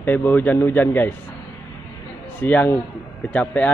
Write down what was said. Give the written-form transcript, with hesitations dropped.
Sampai berhujan-hujan guys. Siang kecapean.